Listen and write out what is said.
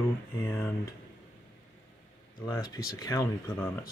And the last piece of cowling put on it.